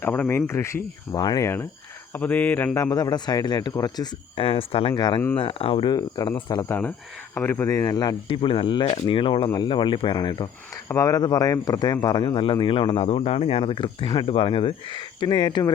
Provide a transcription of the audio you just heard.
അവിടെ മെയിൻ കൃഷി വാഴയാണ്. അപ്പോൾ ഇത് രണ്ടാമത് അവിടെ സൈഡിലായിട്ട് കുറച്ച് സ്ഥലം കറങ്ങുന്ന ആ ഒരു കടന്ന സ്ഥലത്താണ് അവരിപ്പോൾ ഇത് നല്ല അടിപൊളി നല്ല നീളമുള്ള നല്ല വള്ളിപ്പയറാണ് കേട്ടോ. അപ്പോൾ അവരത് പ്രത്യേകം പറഞ്ഞു നല്ല നീളമുണ്ടെന്ന്. അതുകൊണ്ടാണ് ഞാനത് കൃത്യമായിട്ട് പറഞ്ഞത്. പിന്നെ ഏറ്റവും വലിയ